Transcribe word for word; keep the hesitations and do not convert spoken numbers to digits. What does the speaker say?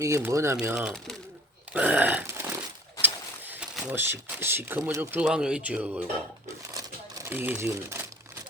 이게 뭐냐면 요 시, 시커먼 주황요 있죠, 이거. 이게 지금.